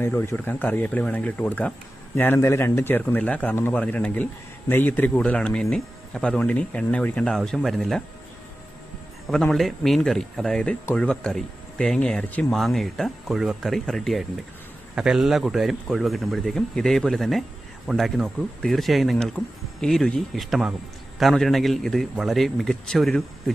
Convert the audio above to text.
ഒഴിച്ചു കൊടുക്കാം. കറിവേപ്പില വേണമെങ്കിൽ ഇട്ട് കൊടുക്കാം. ഞാനെന്തായാലും രണ്ടും ചേർക്കുന്നില്ല. കാരണം എന്ന് പറഞ്ഞിട്ടുണ്ടെങ്കിൽ നെയ്യ് ഇത്തിരി കൂടുതലാണ് മീനിന്. അപ്പോൾ അതുകൊണ്ട് ഇനി എണ്ണ ഒഴിക്കേണ്ട ആവശ്യം വരുന്നില്ല. അപ്പോൾ നമ്മളുടെ മീൻ കറി, അതായത് കൊഴുവക്കറി, തേങ്ങ അരച്ച് മാങ്ങയിട്ട കൊഴുവക്കറി റെഡി ആയിട്ടുണ്ട്. അപ്പോൾ എല്ലാ കൂട്ടുകാരും കൊഴുവ കിട്ടുമ്പോഴത്തേക്കും ഇതേപോലെ തന്നെ ഉണ്ടാക്കി നോക്കൂ. തീർച്ചയായും നിങ്ങൾക്കും ഈ രുചി ഇഷ്ടമാകും. കാരണം വെച്ചിട്ടുണ്ടെങ്കിൽ ഇത് വളരെ മികച്ച ഒരു